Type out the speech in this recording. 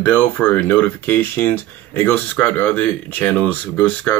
Bell for notifications, and go subscribe to other channels. Go subscribe.